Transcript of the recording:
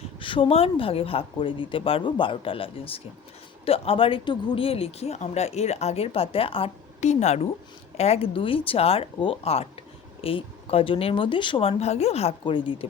সমান ভাগে ভাগ করে দিতে পারবো 12টা লজেন্সকে। তো আবার একটু ঘুরিয়ে লিখি, আমরা এর আগের পাতায় 8টি নাড়ু 1, 2, 4 ও 8 এই কজনের মধ্যে সমান ভাগে ভাগ করে দিতে।